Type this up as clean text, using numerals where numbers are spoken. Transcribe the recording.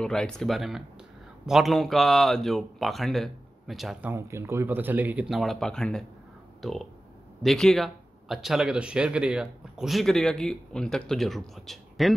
Rights के बारे में। बहुत लोगों का जो पाखंड है, मैं चाहता हूँ कि उनको भी पता चले कि कितना बड़ा पाखंड है। तो देखिएगा, अच्छा लगे तो शेयर करिएगा और कोशिश करिएगा कि उन तक तो ज़रूर पहुँचे।